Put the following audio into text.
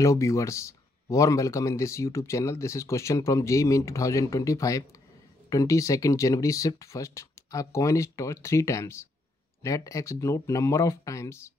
Hello viewers, warm welcome in this YouTube channel. This is question from JEE Main 2025, 22nd January shift first. A coin is tossed 3 times. Let x denote number of times.